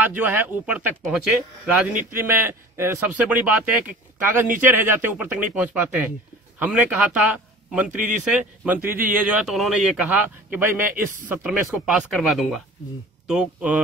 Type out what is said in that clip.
जो है ऊपर तक पहुंचे। राजनीति में सबसे बड़ी बात है कि कागज नीचे रह जाते हैं, ऊपर तक नहीं पहुंच पाते हैं। हमने कहा था मंत्री जी से, मंत्री जी ये जो है, तो उन्होंने ये कहा कि भाई मैं इस सत्र में इसको पास करवा दूंगा। तो।